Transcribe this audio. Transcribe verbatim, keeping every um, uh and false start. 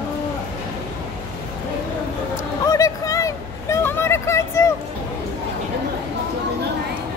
Oh, they're crying! No, I'm gonna cry too!